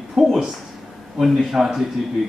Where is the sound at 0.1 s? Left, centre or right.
Centre.